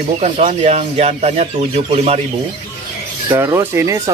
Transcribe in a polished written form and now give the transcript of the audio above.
Bukan kawan, yang jantannya 75.000. Terus ini.